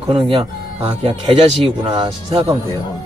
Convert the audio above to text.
그거는 그냥 아 그냥 개자식이구나 생각하면 돼요.